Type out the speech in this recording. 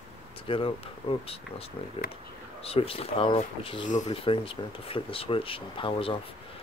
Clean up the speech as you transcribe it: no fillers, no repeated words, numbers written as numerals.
To get up, oops, that's no good. Switch the power off, which is a lovely thing, to be able to flick the switch and power's off.